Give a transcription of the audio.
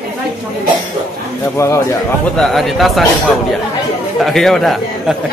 ပှၤဂၤအိၣ်ဒံး ပှၤဖိသၣ်အါန့ၣ် တၢ်စးသ့ၣ်တဖၣ်အိၣ်ဒံးဧါ, အဂ့ၤဝဲဒၣ်.